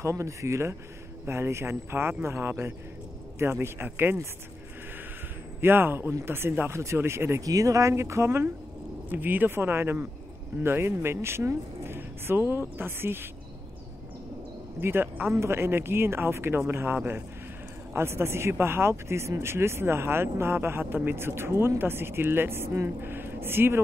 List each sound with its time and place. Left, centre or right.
0.0 s speech: right
1.2 s speech: right
5.6 s speech: right
6.7 s speech: right
9.1 s speech: right
9.5 s speech: right
14.8 s speech: right
15.2 s speech: right
17.9 s speech: right